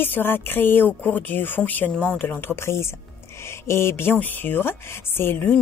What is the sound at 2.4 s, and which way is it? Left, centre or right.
Speech, left.